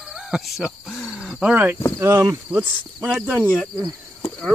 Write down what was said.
So, all right, we're not done yet.